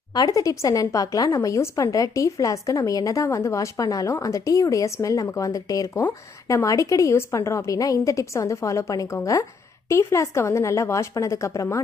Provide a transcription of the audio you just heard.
அடுத்த டிப்ஸ் என்னன்னு பார்க்கலாம். நம்ம யூஸ் பண்ணுற டீ ஃப்ளாஸ்க்கு நம்ம என்னதான் வந்து வாஷ் பண்ணாலும் அந்த டீயுடைய ஸ்மெல் நமக்கு வந்துகிட்டே இருக்கும். நம்ம அடிக்கடி யூஸ் பண்ணுறோம் அப்படின்னா இந்த டிப்ஸை வந்து ஃபாலோ பண்ணிக்கோங்க. டீ ஃப்ளாஸ்க்கை வந்து நல்லா வாஷ் பண்ணதுக்கப்புறமா